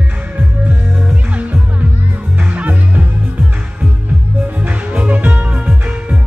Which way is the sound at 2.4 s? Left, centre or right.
Right.